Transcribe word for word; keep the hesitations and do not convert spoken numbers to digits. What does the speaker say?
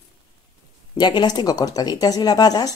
Ya que las tengo cortaditas y lavadas,